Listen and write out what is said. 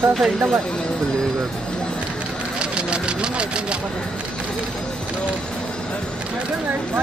Sa side naman.